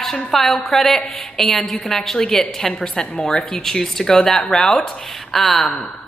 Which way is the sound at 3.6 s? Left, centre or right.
Centre.